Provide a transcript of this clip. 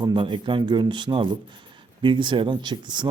Ekran görüntüsünü alıp bilgisayardan çıktısını